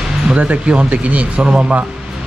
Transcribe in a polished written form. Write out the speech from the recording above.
もう大体基本的にそのまま。